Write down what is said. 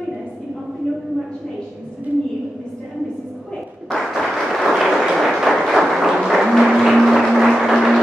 Us in offering your congratulations to the new Mr. and Mrs. Quick.